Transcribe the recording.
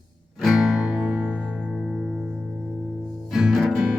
(no speech)